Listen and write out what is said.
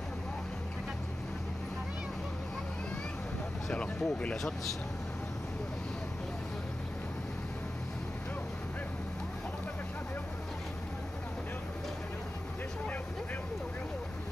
Seal on puu küljes ots.